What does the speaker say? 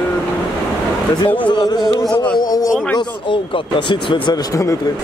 Das ist unserer, das ist unserer. Oh, los, oh Gott, da sitzen wir jetzt eine Stunde drin.